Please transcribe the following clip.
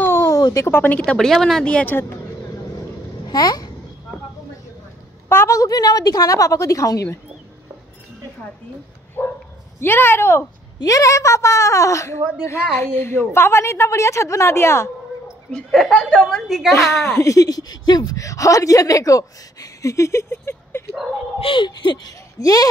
देखो पापा ने कितना बढ़िया बना दिया है छत। है पापा को क्यों ना दिखाना, पापा को दिखाऊंगी मैं। दिखाती हूँ। ये रहे रो, ये रहे पापा। वो दिखा है ये जो पापा ने इतना बढ़िया छत बना दिया। तो मन दिखा। ये और ये देखो ये।